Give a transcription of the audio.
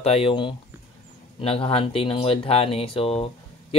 Tayong naghahunting ng wild honey. So,